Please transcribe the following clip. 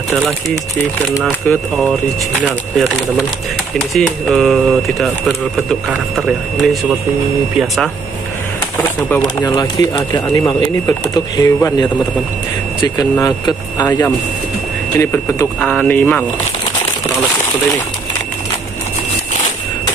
Ada lagi chicken nugget original ya teman-teman. Ini sih tidak berbentuk karakter ya, ini seperti biasa. Terus yang bawahnya lagi ada animal, ini berbentuk hewan ya teman-teman. Chicken nugget ayam, ini berbentuk animal, kurang lebih seperti ini.